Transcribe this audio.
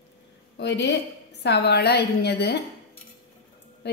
ഒരു സവാള അരിഞ്ഞത്,